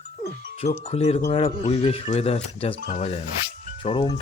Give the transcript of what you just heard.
চোখ খুলে এরকম একটা পরিবেশ, ওয়েদার জাস্ট ভাবা যায় না, চরম।